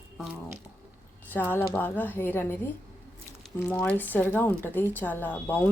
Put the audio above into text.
చాలా బాగా హెయిర్ అనేది మాయిశ్చర్గా ఉంటుంది, చాలా.